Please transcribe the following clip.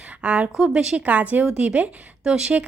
আর খুব বেশি কাজেও দিবে। তো সে।